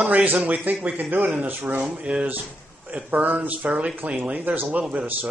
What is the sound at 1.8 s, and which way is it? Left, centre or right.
Speech, centre.